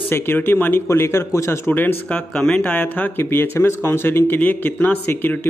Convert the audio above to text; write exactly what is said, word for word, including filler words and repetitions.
Security money को लेकर कुछ स्टूडेंट्स का कमेंट आया था कि B H M S counselling के लिए कितना सिक्योरिटी।